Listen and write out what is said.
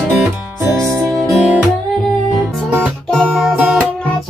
Sucks to be right. Got me frozen in my.